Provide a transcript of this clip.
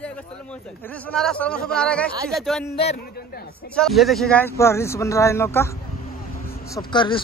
Reels बना रहा है, स्लो मोशन बना रहा है गाइस। चल ये देखिए गाइस पूरा रील्स बन रहा है इन लोग का, सबका रील्स।